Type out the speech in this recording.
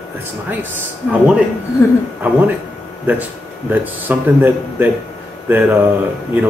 That's nice. I want it. I want it. That's something that you know.